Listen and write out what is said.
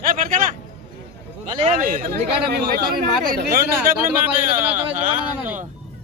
ఎందుకంటే మేము మొత్తం మీ మాట రెండు దెబ్బలు మాట.